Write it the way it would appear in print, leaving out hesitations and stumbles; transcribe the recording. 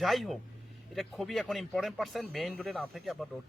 যাই হোক, এটা খুবই এখন important person. Main রোডে না থেকে আপনার রোড।